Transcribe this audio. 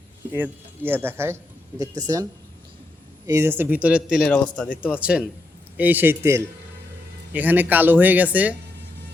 ইয়ে দেখায়, দেখতেছেন এই যে হচ্ছে ভিতরের তেলের অবস্থা, দেখতে পাচ্ছেন? এই সেই তেল এখানে কালো হয়ে গেছে।